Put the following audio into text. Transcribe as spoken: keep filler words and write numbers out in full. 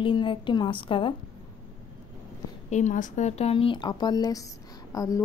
একটি মাস্কারা। এই মাস্কারাটা আমি আপার ল্যাশ আর।